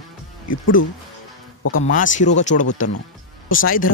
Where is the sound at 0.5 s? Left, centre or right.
Left.